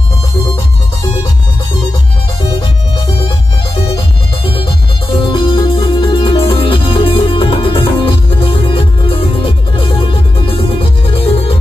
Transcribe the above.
(no speech)